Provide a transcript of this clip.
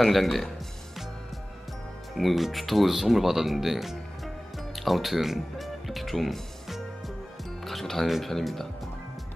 방향제 뭐 이거 좋다고 해서 선물 받았는데 아무튼 이렇게 좀 가지고 다니는 편입니다.